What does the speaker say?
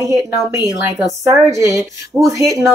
Hitting on me, like a surgeon who's hitting on.